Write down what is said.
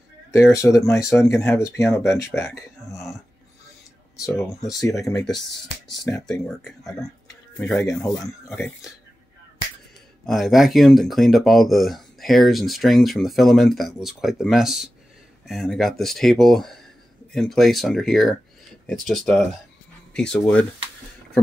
there so that my son can have his piano bench back. So let's see if I can make this snap thing work. I don't. Let me try again. Hold on. Okay. I vacuumed and cleaned up all the hairs and strings from the filament. That was quite the mess. And I got this table in place under here. It's just a piece of wood.